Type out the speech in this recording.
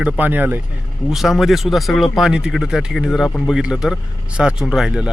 पाणी आलंय. ऊसामध्ये सुद्धा सगळं पाणी तिकडं त्या ठिकाणी जर आपण बघितलं तर साचून राहिलेलं.